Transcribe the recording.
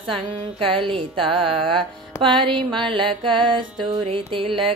సంకలిత పరిమళ కస్తూరి తిలక.